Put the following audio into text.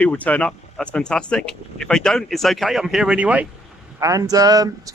People turn up, that's fantastic. If they don't, it's okay, I'm here anyway. And it's